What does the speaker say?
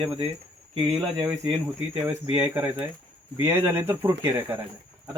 मध्ये केळीला ज्यावेळेस येण होती त्यावेळेस BI करायचं आहे. BI झाल्यानंतर फ्रूट केअर करायचं आहे. आता.